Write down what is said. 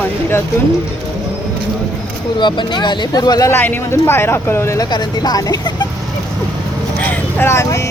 मंदिरातून पूर्वा पण निघाले. पूर्वाला लाईनीमधून बाहेर हकलवलेलं, कारण ती लहान आहे. तर आम्ही.